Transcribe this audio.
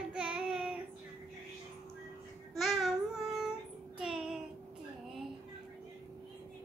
Mama.